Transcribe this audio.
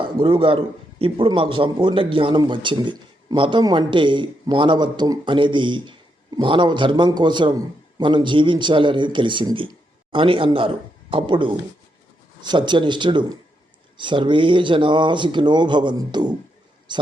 గురువుగారు, ఇప్పుడు మాకు సంపూర్ణ జ్ఞానం వచ్చింది. మతం అంటే మానవత్వం అనేది, మానవ ధర్మం కోసం మనం జీవించాలి అనేది తెలిసింది అని అన్నారు. అప్పుడు సత్యనిష్ఠుడు, సర్వే జనా సుఖినో భవంతు.